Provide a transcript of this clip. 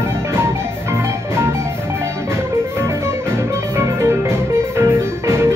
(no speech)